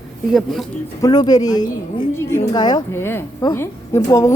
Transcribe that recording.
이게 블루베리인가요? 네. 어? 이거 뭐.